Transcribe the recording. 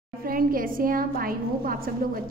Friend, कैसे हैं आप? I hope आप सब लोग।